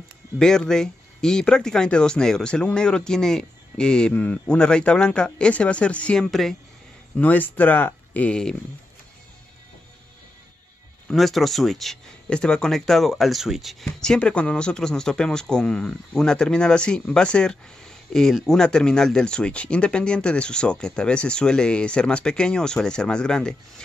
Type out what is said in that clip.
verde y prácticamente dos negros. El un negro tiene una rayita blanca. Ese va a ser siempre nuestro switch. Este va conectado al switch. Siempre cuando nosotros nos topemos con una terminal así, va a ser una terminal del switch, independiente de su socket. A veces suele ser más pequeño o suele ser más grande.